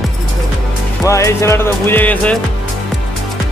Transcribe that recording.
বাহ, এই ছেলেটা তো বুঝে গেছে।